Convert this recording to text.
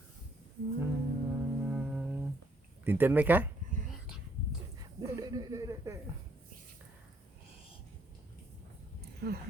ตื่นเต้นไหมคะ?